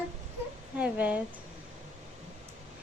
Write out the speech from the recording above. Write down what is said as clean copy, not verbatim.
Evet.